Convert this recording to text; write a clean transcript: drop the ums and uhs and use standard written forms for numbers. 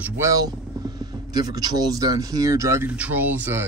As well. Different controls down here, driving controls,